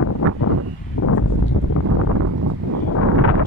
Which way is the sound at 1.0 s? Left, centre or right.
Left.